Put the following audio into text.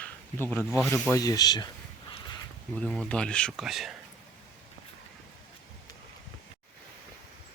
Добре, два гриба є ще. Будемо далі шукати.